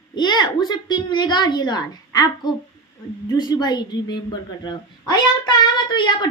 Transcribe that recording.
ये उसे पिन मिलेगा। और ये लो आपको दूसरी बार रिमेम्बर कर रहा हूँ। और यहाँ पर तो यहाँ पर।